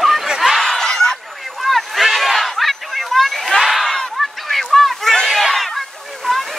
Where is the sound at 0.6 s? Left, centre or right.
Centre.